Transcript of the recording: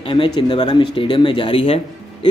MA Chidambaram stadium में जारी है।